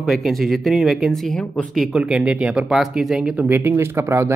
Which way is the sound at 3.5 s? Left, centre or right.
Right.